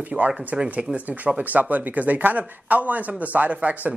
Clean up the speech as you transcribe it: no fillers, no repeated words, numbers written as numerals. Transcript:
If you are considering taking this nootropic supplement, because they kind of outline some of the side effects and